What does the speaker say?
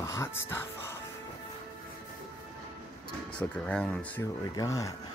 Hot stuff off. Let's look around and see what we got.